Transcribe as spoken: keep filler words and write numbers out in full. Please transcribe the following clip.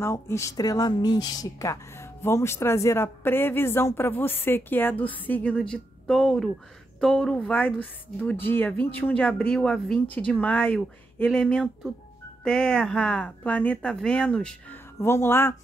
Estrela Mística. Vamos trazer a previsão para você que é do signo de Touro. Touro vai do, do dia vinte e um de abril a vinte de maio. Elemento terra, planeta Vênus. Vamos lá?